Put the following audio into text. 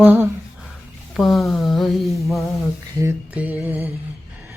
পাই মা খেতে।